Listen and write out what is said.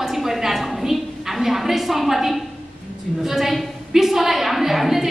पछि परिरहेछौँ भने हामीले हाम्रै सम्पत्ति त्यो चाहिँ विश्वलाई हामीले।